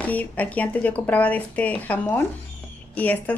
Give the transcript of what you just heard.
Aquí antes yo compraba de este jamón y estas.